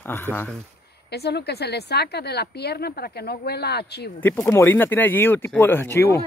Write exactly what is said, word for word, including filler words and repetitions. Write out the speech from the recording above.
Ajá. Eso es lo que se le saca de la pierna para que no huela a chivo. Tipo como orina tiene allí, tipo sí, chivo.